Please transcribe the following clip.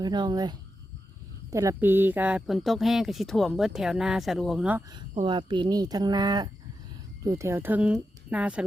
พี่น้องเอ้ย แต่ละปีก็ฝนตกแห้งก็สิท่วมเบิดแถวนาสะดวกเนาะเพราะว่าปีนี้ทั้งนา อยู่แถวเทิงนาสะ